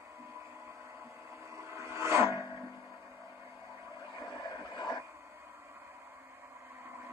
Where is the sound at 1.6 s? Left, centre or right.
Right.